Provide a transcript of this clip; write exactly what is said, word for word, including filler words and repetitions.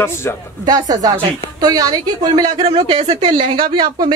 दस हजार तक। दस हजार तक। तो यानी कि कुल मिलाकर हम लोग कह सकते हैं लहंगा भी आपको।